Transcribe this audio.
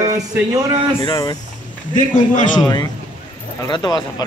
Señoras de Coguaxo. Al rato vas a